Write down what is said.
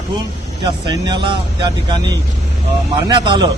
त्या सैन्याला त्या ठिकाणी मारण्यात आलं.